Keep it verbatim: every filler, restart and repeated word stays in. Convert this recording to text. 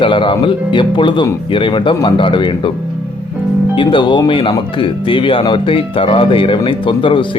தளராமல் எப்பொழுதும் இறைவனிடம் மன்றாட வேண்டும். இந்த உவமை நமக்கு தேவையானவற்றை தராத இறைவனை தொந்தரவு.